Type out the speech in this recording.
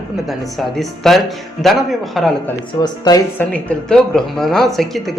అనుకున్న దాన్ని సాధిస్తారు. ధన వ్యవహారాలు కలిసి వస్తాయి. సన్నిహితులతో గృహమైన సఖ్యతగా.